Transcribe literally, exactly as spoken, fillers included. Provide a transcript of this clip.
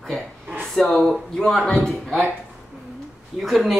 Okay, so you want nineteen, right? Mm-hmm. You could name.